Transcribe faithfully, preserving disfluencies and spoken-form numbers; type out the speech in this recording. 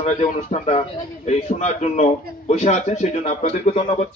যে অনুষ্ঠানটা এই শোনার জন্য বসে আছেন, সেই জন্য আপনাদেরকে ধন্যবাদ।